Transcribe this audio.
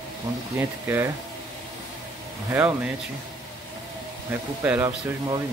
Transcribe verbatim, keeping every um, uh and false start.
Quando o cliente quer realmente recuperar os seus movimentos.